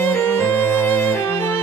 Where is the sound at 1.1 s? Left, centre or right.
Left.